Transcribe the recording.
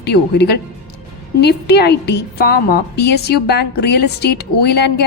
ഓഹരികൾ. Nifty IT, pharma, PSU bank, real estate, oil and.